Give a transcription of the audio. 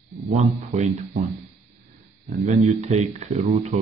1.1. And when you take root of